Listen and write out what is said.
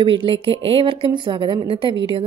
വീട്ടിലേക്ക് ഏവർക്കും സ്വാഗതം. ഇന്നത്തെ വീഡിയോ എന്ന്